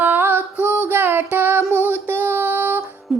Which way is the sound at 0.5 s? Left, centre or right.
Right.